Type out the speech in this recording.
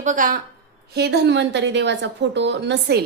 बघा, हे धन्वंतरी देवाचा फोटो नसेल.